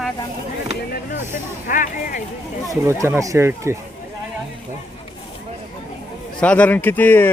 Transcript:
Sulochana Shelke. साधारण किती?